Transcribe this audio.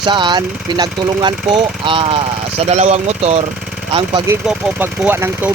Saan pinagtulungan po sa dalawang motor ang paghigop o pagkuha ng tubig.